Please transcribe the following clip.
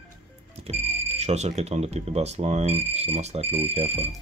Okay, short circuit on the PPBUS line, so most likely we have a